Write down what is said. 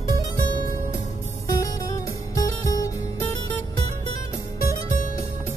(no speech)